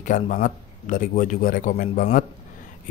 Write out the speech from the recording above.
Ikan banget, dari gua juga rekomen banget.